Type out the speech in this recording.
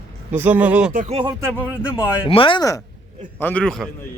Ну саме головне. Такого в тебе вже немає. У мене? Андрюха.